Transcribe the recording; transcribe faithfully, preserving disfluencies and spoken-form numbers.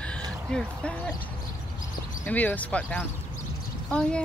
You're fat. Maybe it'll squat down. Oh, yeah.